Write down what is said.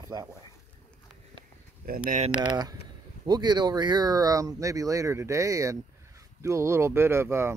That way. And then we'll get over here maybe later today and do a little bit of